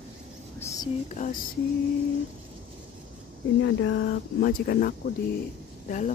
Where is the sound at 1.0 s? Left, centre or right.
Left.